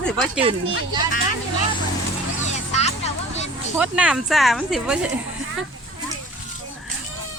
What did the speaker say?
สิบ่จืน หดน้ำจ้ามันสิบ่